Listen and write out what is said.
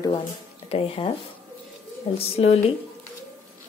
One that I have. I'll slowly